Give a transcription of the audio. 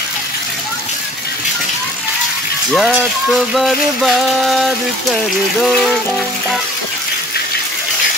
या तो बर्बाद कर दो।